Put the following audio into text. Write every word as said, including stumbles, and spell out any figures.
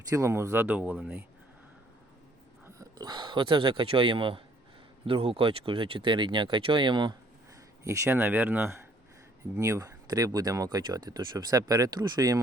В цілому задоволений. Оце вже качаємо другу качку, вже чотири дня качаємо. І ще, мабуть, днів три будемо качати. То що все перетрушуємо.